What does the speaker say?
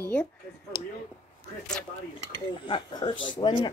Not Kurtz.